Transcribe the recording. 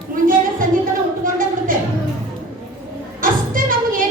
ಮುಂಜಾನೆ ಸಂಜೆ ತನಕ ಉಟ್ಕೊಂಡೇ ಬಿಡ್ತೇವೆ. ಅಷ್ಟೇ ನಮ್ಗೆ.